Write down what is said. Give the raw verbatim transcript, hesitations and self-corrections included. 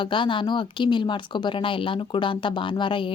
ನಾನು ಅಕ್ಕಿ ಮಿಲ್ ಮಾಡಿಸ್ಕೊಬರೋಣ ಎಲ್ಲನೂ ಕೂಡ ಅಂತ ಭಾನುವಾರ.